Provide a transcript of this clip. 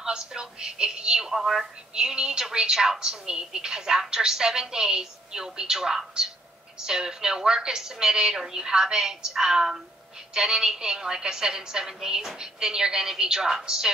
Hospital. If you are, you need to reach out to me because after 7 days, you'll be dropped. So if no work is submitted or you haven't done anything, like I said, in 7 days, then you're going to be dropped. So